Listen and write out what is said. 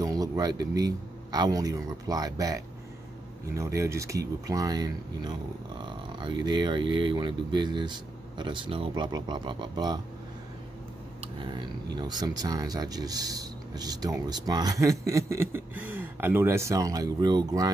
Don't look right to me, I won't even reply back. You know, they'll just keep replying, you know, are you there? Are you there? You want to do business? Let us know, blah, blah, blah, blah, blah, blah. And, you know, sometimes I just don't respond. I know that sounds like real grimy.